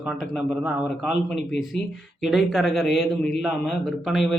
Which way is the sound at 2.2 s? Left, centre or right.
Centre.